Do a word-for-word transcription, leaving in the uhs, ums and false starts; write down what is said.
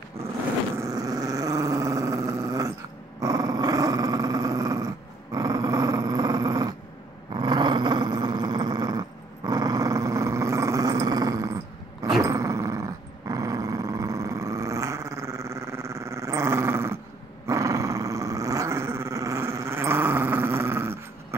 Give it.